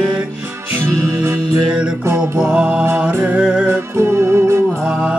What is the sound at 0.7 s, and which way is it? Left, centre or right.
Music, right.